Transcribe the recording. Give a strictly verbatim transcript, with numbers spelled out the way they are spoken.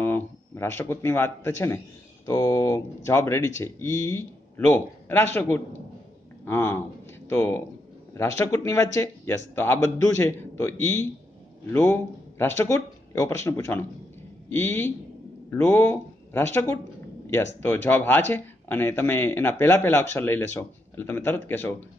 રાષ્ટ્રકૂટની વાત છે ને, તો જવાબ રેડી છે, ઈ લો રાષ્ટ્રકૂટ. હા, તો રાષ્ટ્રકૂટની વાત છે, યસ. તો આ બધું છે, તો ઈ લો રાષ્ટ્રકૂટ એવો પ્રશ્ન પૂછવાનો. ઈ લો રાષ્ટ્રકૂટ, યસ, તો જવાબ હા છે. અને તમે એના પહેલા પહેલા અક્ષર લઈ લેશો એટલે તમે તરત કહેશો.